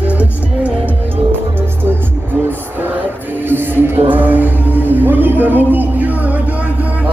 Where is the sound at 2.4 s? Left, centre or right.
Right.